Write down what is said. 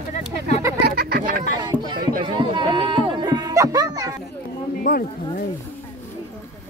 बड़।